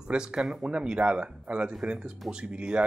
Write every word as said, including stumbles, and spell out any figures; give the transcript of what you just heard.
Ofrezcan una mirada a las diferentes posibilidades.